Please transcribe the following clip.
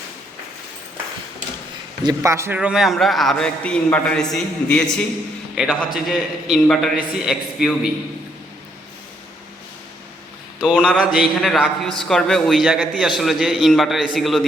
যে পাশের রুমে আমরা আরও একটি ইনভার্টার এসি দিয়েছি, এটা হচ্ছে যে ইনভার্টার এসি XPUB। তো ওনারা যেইখানে রাফ ইউজ করবে ওই জায়গাতেই আসলে যে ইনভার্টার এসিগুলো।